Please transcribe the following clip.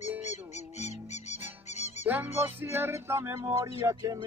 Tengo cierta memoria que me